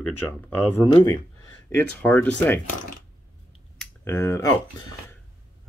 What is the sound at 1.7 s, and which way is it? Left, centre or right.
Speech, centre.